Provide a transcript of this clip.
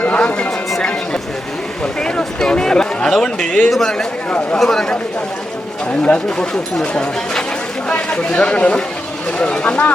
నడవండి. ఆయన దాకా కొట్టేస్తుంది.